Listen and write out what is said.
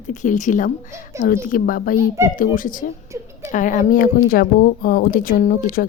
খেলছিলাম, আর ওদিকে বাবাই পড়তে বসেছে। আর আমি এখন যাব ওদের জন্য কিছু।